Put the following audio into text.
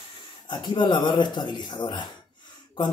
Aquí va la barra estabilizadora. Cuando